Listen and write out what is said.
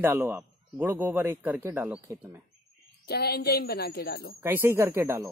डालो आप, गुड़ गोबर एक करके डालो खेत में, चाहे एंजाइम बना के डालो, कैसे ही करके डालो।